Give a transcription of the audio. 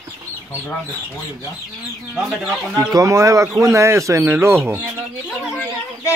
Son grandes pollos ya. ¿Y cómo se vacuna eso en el ojo? En el ojito.